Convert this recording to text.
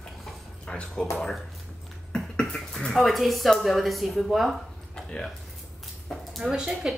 Ice cold water. Oh, it tastes so good with the seafood boil. Yeah. I wish I could.